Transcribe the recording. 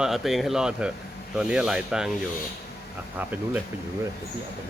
เอาตัวเองให้รอดเถอะ ตัวนี้หลายตังค์อยู่อ่ะพาไปนู้นเลยไปอยู่นู้นเลยเดี๋ยวพี่เอาไป